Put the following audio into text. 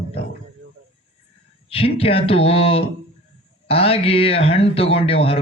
ಅಂತವ್ರು. ಚಿಂತೆ ಆತು. ಆಗಿ ಹಣ್ಣು ತಗೊಂಡೇವು.